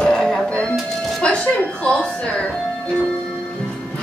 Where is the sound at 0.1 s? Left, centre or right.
Centre.